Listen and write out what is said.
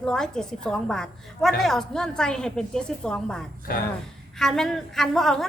772 บาท วันเลยเอาเงินใส่ให้เป็น 72 บาท ครับ หันมันหันว่าเอาเงิน